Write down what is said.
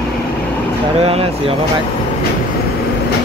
Garo anga sia bye bye.